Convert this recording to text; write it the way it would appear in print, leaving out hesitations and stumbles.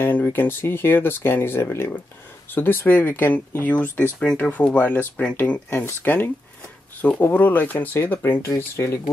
And we can see here the scan is available. So this way we can use this printer for wireless printing and scanning. So overall I can say the printer is really good.